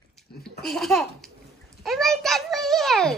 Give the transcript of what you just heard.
It's like that for you.